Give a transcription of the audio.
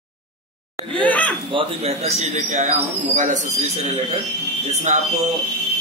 बहुत ही बेहतर चीज़ लेके आया हूँ मोबाइल एसेसरी से रिलेटेड, जिसमें आपको।